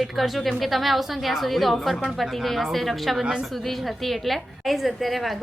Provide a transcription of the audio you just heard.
Wet કરજો, કેમ કે તમે આવશો ને ત્યાં સુધી તો ઓફર પણ પતી ગઈ હશે. રક્ષાબંધન સુધી જ હતી એટલે. ગાઈઝ, અત્યારે વાગો.